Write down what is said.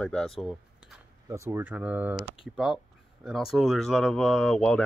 Like that. So that's what we're trying to keep out. And also there's a lot of wild